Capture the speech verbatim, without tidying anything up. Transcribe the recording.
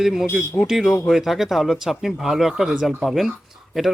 যদি মুরগির গুটি রোগ হয়ে থাকে তাহলে হচ্ছে আপনি ভালো একটা রেজাল্ট পাবেন। এটার।